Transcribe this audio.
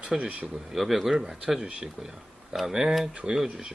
맞춰주시고요. 여백을 맞춰주시고요. 그 다음에 조여주시고.